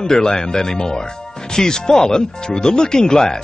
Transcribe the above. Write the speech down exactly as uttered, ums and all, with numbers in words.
Wonderland anymore. She's fallen through the looking glass.